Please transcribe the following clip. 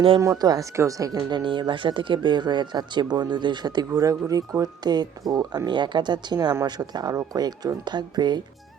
দিনের মতো আজকেও সাইকেলটা নিয়ে বাসা থেকে বের হয়ে যাচ্ছি বন্ধুদের সাথে ঘোরাঘুরি করতে। তো আমি একা যাচ্ছি না, আমার সাথে আরও কয়েকজন থাকবে।